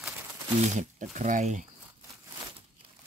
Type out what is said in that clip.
จีเห็ดตะไคร้